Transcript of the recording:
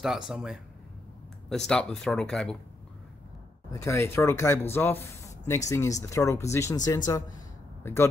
Start somewhere. Let's start with the throttle cable. Okay, throttle cable's off. Next thing is the throttle position sensor. The